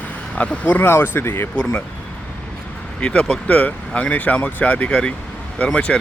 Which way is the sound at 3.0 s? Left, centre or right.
Centre.